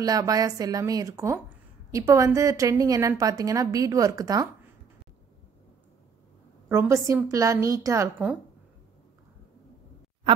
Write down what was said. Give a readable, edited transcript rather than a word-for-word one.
உள்ள அபாயாஸ் எல்லாமே இருக்கும். இப்போ வந்து ட்ரெண்டிங் என்னன்னு பார்த்தீங்கன்னா பீட் ஒர்க் தான். ரொம்ப சிம்பிளாக நீட்டாக இருக்கும்.